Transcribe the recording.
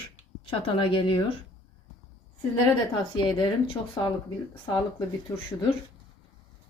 Çatala geliyor. Sizlere de tavsiye ederim. Çok sağlıklı bir turşudur.